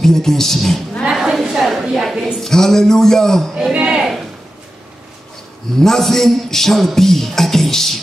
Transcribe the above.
Be against me. Nothing shall be against Hallelujah. Amen. Nothing shall be against you.